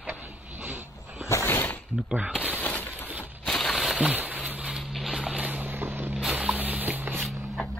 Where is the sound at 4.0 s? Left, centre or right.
Right.